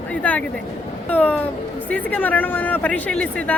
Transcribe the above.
ಇದಾಗಿದೆ. ಸಿಸಿ ಕ್ಯಾಮರಾವನ್ನು ಪರಿಶೀಲಿಸಿದ.